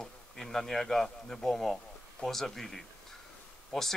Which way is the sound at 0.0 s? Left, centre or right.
Centre.